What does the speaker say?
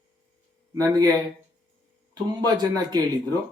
ನನಗೆ ತುಂಬ ಜನ ಕೇಳಿದರು.